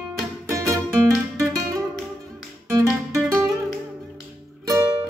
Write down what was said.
(no speech)